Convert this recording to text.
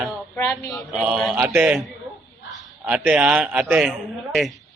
Oh, promise. Oo, ate. Ate ha, ate. Ate.